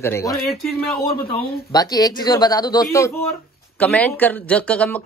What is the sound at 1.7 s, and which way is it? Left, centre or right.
Speech, centre.